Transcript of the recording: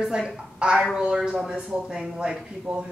There's like eye rollers on this whole thing, like people